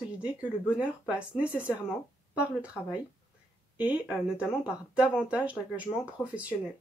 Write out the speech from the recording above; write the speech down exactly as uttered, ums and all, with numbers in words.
L'idée que le bonheur passe nécessairement par le travail et euh, notamment par davantage d'engagement professionnel.